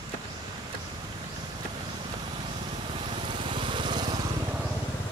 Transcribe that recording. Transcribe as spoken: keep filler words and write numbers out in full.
(no speech)